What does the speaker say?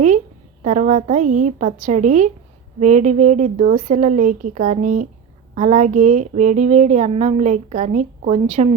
తర్వాత ఈ పచ్చడి వేడివేడి దోశల లేకి కానీ అలాగే వేడివేడి అన్నం లేకి కానీ కొంచెం.